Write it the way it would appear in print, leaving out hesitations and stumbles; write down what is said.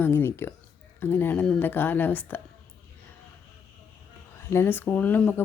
വാങ്ങി നിൽക്കുക. അങ്ങനെയാണ് ഇന്നത്തെ കാലാവസ്ഥ. എല്ലാവരും സ്കൂളിലും ഒക്കെ.